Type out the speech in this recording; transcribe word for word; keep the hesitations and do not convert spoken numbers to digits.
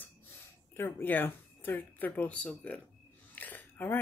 They're, yeah, they're, they're both so good. All right.